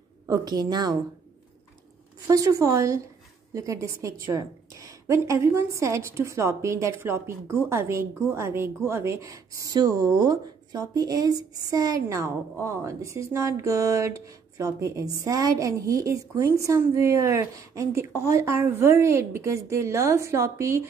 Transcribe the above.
Okay, now, first of all, look at this picture. When everyone said to Floppy that Floppy, go away, go away, go away, so Floppy is sad now. Oh, this is not good. Floppy is sad and he is going somewhere, and they all are worried because they love Floppy.